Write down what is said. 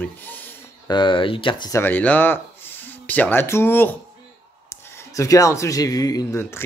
Yukarti, ça va aller là. Pierre Latour. Sauf que là, en dessous, j'ai vu une très